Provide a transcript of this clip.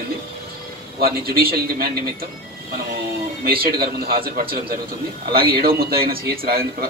వారిని judicial remand నిమిత్తం మనము మేజిస్ట్రేట్ గారి ముందు హాజరుపరచడం జరుగుతుంది. అలాగే ఏడవ ముద్ద అయిన సిహెచ్ రాజేంద్ర.